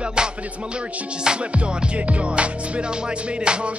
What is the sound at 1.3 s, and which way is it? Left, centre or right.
Music, right.